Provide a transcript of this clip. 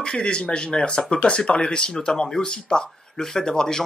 Créer des imaginaires, ça peut passer par les récits notamment, mais aussi par le fait d'avoir des gens.